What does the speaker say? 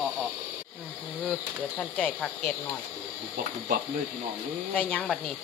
เดือดทันใจคักแก๊สน้อย บุบบับบุบบับเลยพี่น้องเอ้ย ใส่หยังบัดนี้